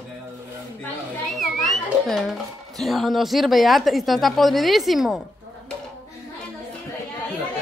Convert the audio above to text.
Sí. No sirve ya, está podridísimo.